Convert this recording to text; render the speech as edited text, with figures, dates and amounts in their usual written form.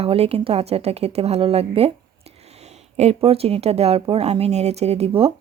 তাহলেই কিন্তু আচারটা খেতে ভালো লাগবে। এরপর চিনিটা দেওয়ার পর আমি নেড়ে চেড়ে দিব।